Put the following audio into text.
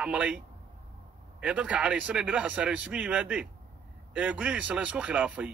Malay ee dadka cadhaysan ee dhiraha sare isugu yimaadeen ee gudihiisa la isku khilaafay.